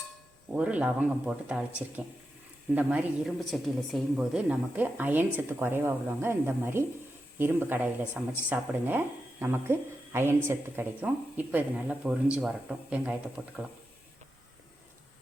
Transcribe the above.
ஒரு லவங்கம் போட்டு தாளிச்சிருக்கேன். இந்த மாதிரி இரும்பு சட்டியில் செய்யும்போது நமக்கு அயன் சத்து குறைவாக உள்ளவங்க இந்த மாதிரி இரும்பு கடாயில் சமைச்சு சாப்பிடுங்க, நமக்கு அயன் சத்து கிடைக்கும். இப்போ இது நல்லா பொரிஞ்சு வரட்டும். வெங்காயத்தை போட்டுக்கலாம்.